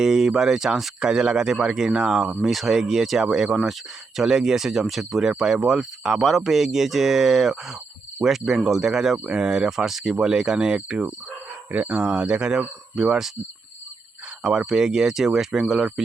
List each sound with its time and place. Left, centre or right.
0.0 s speech: centre
2.4 s speech: centre
11.7 s speech: right; by 13.3 s centre
14.7 s speech: centre